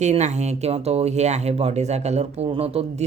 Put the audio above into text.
आहे किंवा तो हे आहे बॉडीचा कलर पूर्ण तो.